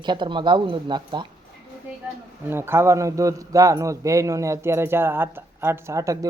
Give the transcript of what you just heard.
ખેતરમાં ગાવું જ નાખતા અને ખાવાનું દૂધ ગાનું, ભેંનું ને અત્યારે 4 8 8 8.